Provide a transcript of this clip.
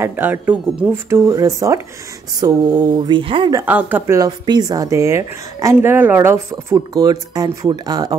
To move to resort, so we had a couple of pizza there, and there are a lot of food courts and food.